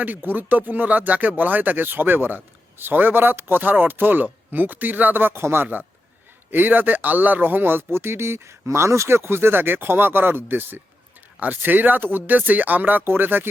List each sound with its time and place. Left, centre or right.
0.0 s a man's voice: right
6.5 s a man's voice: right